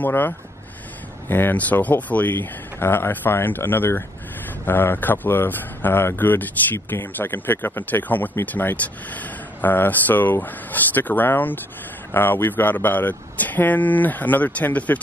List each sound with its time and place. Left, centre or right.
0.0 s speech: left
1.3 s speech: left